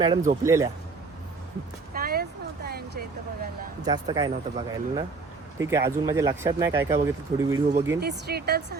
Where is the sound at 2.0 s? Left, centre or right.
Right.